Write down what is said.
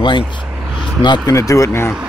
Length. I'm not going to do it now.